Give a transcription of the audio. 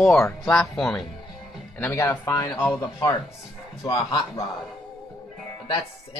More platforming. And then we gotta find all of the parts to our hot rod. But that's